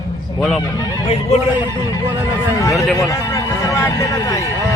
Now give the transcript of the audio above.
बोला बोला. गर्दे बोला. वाढलेलाच आहे.